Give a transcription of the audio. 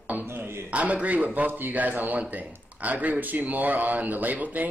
No, yeah. I'm agree with both of you guys on one thing. I agree with you more on the label thing.